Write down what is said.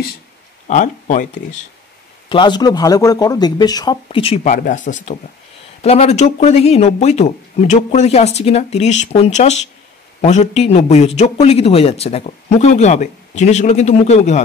আর 35। ক্লাসগুলো ভালো করে করো, দেখবে সব কিছুই পারবে আস্তে আস্তে তোমরা। তাহলে আমরা একটা যোগ করে দেখি, 90 তো আমি যোগ করে দেখি আসছে কিনা, 30, 50, 65, 90 হচ্ছে। যোগ করলে কিন্তু হয়ে যাচ্ছে, দেখো মুখে মুখে হবে জিনিসগুলো, কিন্তু মুখে মুখে হবে।